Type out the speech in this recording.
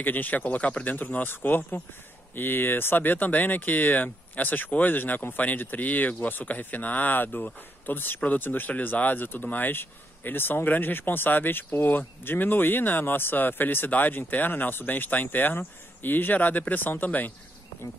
Que a gente quer colocar para dentro do nosso corpo e saber também, né, que essas coisas, né, como farinha de trigo, açúcar refinado, todos esses produtos industrializados e tudo mais, eles são grandes responsáveis por diminuir, né, a nossa felicidade interna, né, nosso bem-estar interno e gerar depressão também.